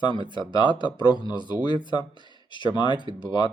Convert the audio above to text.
Саме ця дата прогнозується, що мають відбуватися.